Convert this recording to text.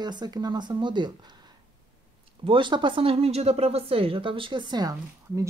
Essa aqui na nossa modelo. Vou estar passando as medidas para vocês, já estava esquecendo.